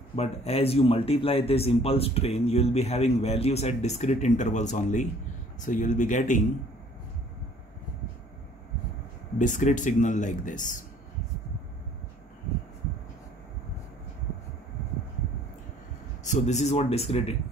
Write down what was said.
But as you multiply this impulse train, you will be having values at discrete intervals only. So you will be getting discrete signal like this. So this is what discrete